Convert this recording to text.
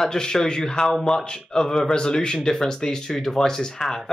That just shows you how much of a resolution difference these two devices have.